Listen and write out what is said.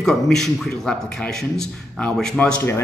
We've got mission critical applications, which most of our